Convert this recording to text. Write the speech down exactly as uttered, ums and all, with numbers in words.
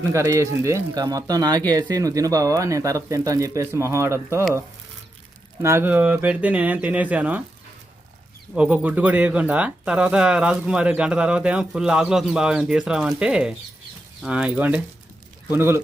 Curry చేసింది. ఇంకా మొత్తం నాకే వేసి, నువ్వు తిను బావా, నేను తర్వాత తింటా అని చెప్పేసి మొహమాటంతో నాకు పెడితే నేనేం తినేసాను, ఒక గుడ్డు కూడా వేయకుండా. తర్వాత రాజకుమార్ గంట తర్వాత ఏమో ఫుల్ ఆకలి అవుతుంది బావ, ఏమైనా తీసుకురామంటే, ఆ, ఇగోండి పునుగులు.